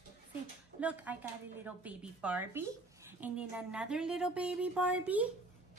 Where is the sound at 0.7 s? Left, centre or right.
Centre.